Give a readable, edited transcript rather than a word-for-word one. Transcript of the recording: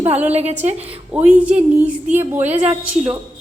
ভালো লেগেছে। ওই যে নিচ দিয়ে বয়ে যাচ্ছিল।